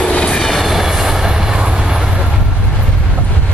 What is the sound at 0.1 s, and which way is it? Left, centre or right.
Vehicle, left.